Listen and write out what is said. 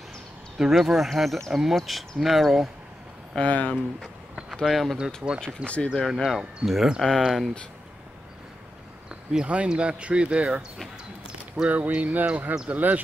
The river had a much narrow diameter to what you can see there now. Yeah. And behind that tree there, where we now have the leisure.